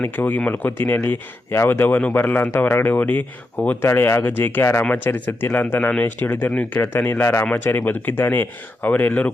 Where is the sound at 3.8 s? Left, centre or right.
Left.